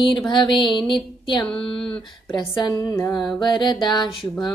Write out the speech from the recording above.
भवे नित्यं प्रसन्न वरदा शुभम्.